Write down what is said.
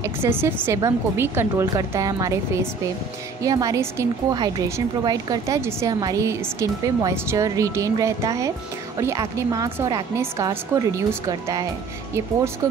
Excessive sebum को भी control करता है हमारे फेस पे। ये हमारी स्किन को हाइड्रेशन प्रोवाइड करता है, जिससे हमारी स्किन पे मॉइस्चर रिटेन रहता है और ये एक्ने मार्क्स और एक्ने स्कार्स को रिड्यूस करता है। ये पोर्स को